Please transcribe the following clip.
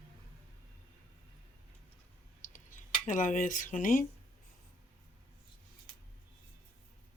ఇలా వేసుకుని.